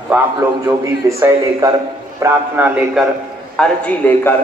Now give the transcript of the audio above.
तो आप लोग जो भी विषय लेकर, प्रार्थना लेकर, अर्जी लेकर।